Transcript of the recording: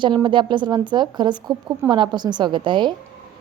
चॅनलमध्ये आपल्या सर्वांचं खरंच खूप खूप मनापासून स्वागत आहे.